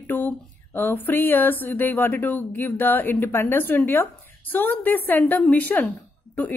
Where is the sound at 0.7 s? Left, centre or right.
Left.